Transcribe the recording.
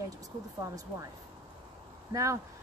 It was called The Farmer's Wife. Now,